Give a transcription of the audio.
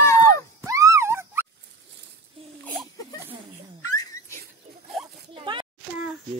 ये।